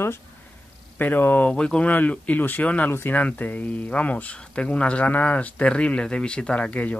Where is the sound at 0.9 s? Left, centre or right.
Left.